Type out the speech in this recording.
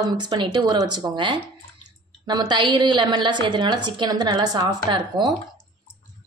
Mix பண்ணிவிட்டு ஊற வச்சுக்கோங்க. நம்ம தயிர் லெமன்லாம் சேர்த்துறதுனால சிக்கன் வந்து நல்லா சாஃப்டாக இருக்கும்.